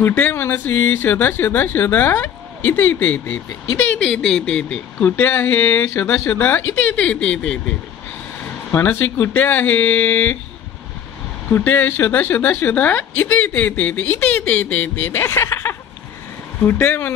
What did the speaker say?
कुठे मनस्वी? शोधा शोधा शोधा. इथे इथे इथे इथे इथे इथे इथे इथे इथे. कुठे आहे? शोधा शोधा. इथे इथे इथे इथे इथे इथे. मनस्वी कुठे आहे? कुठे? शोधा शोधा शोधा. इथे इथे इथे इथे इथे इथे इथे इथे इथे. कुठे?